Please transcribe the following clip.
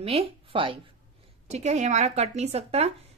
में 5। ठीक है, ये हमारा कट नहीं सकता।